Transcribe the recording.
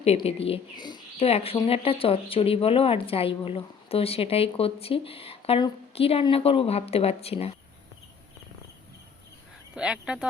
পেঁপে দিয়ে। তো একসঙ্গে একটা চচ্চড়ি বলো আর যাই বলো, তো সেটাই করছি, কারণ কী রান্না করবো ভাবতে পারছি না। তো একটা।